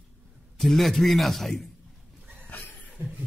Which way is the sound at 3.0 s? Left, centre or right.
Right.